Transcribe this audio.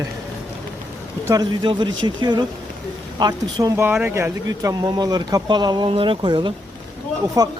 Bu tarz videoları çekiyorum. Artık sonbahara geldik. Lütfen mamaları kapalı alanlara koyalım. Ufak.